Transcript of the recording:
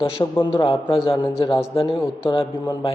দর্শক বন্ধুরা, আপনারা জানেন যে রাজধানী উত্তরা বিমান বাহিনী।